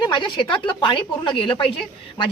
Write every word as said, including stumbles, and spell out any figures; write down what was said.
माझ्या शेतातलं पाणी पूर्ण गेलं पाहिजे. माझी.